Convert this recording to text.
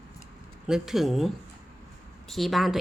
นึกถึงที่บ้านตัว